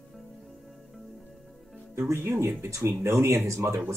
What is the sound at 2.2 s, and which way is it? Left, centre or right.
Speech, right.